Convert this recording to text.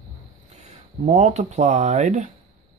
Multiplied.